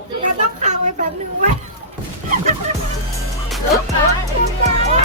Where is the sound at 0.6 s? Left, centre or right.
Right.